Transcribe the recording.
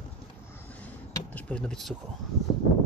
Też powinno być sucho.